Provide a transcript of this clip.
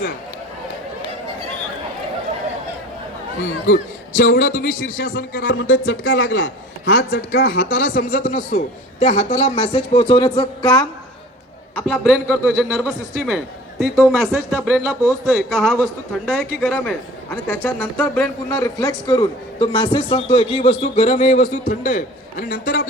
Good. जेवढं तुम्ही शीर्षासन करा, म्हणतोय चटका लागला, हा चटका हाताला समजत नसतो. त्या हाताला मेसेज पोहोचवण्याचं काम आपला ब्रेन करतोय. जे नर्वस सिस्टीम आहे ती तो मेसेज त्या ब्रेनला पोहोचतोय का हा वस्तू थंड आहे की गरम आहे, आणि त्याच्यानंतर ब्रेन पुन्हा रिफ्लेक्स करून तो मेसेज सांगतोय की ही वस्तू गरम आहे, ही वस्तू थंड आहे, आणि नंतर.